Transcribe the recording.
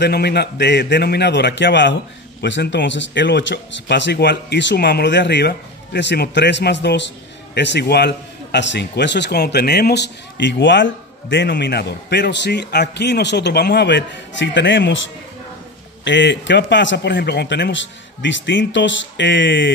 denominador aquí abajo, pues entonces el 8 pasa igual y sumamos lo de arriba. Decimos 3 más 2 es igual a 5. Eso es cuando tenemos igual denominador. Pero si aquí nosotros vamos a ver si tenemos, ¿qué pasa, por ejemplo, cuando tenemos distintos